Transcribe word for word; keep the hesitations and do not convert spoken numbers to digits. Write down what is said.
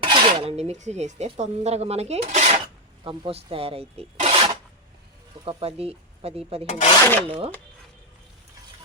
Mix చేయాలండి. Mix చేస్తే తొందరగా మనకి కంపోస్ట్ తయారైద్ది. ఒక పది పది పదిహేను రోజులలో.